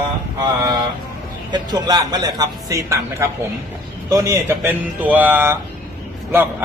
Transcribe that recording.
เฮ็ดช่วงล่างมาเลยครับ4ตันนะครับผม ตัวนี้จะเป็นตัว ลอก